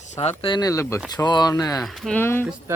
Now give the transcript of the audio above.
7 ને લગભગ 6 ને.